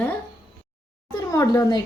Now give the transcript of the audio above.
ഒരു മോഡൽ വന്നേക്കുന്നത്.